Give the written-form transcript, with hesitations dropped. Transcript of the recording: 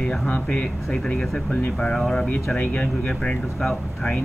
यहाँ पे सही तरीके से खुल नहीं पा रहा और अब ये चला ही गया क्योंकि प्रिंट उसका था ही।